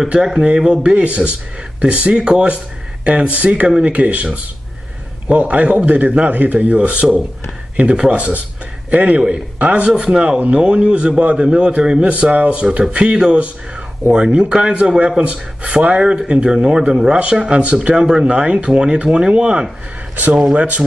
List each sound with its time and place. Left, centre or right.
0.2 s speech: centre
5.3 s speech: right
8.9 s a man's voice: right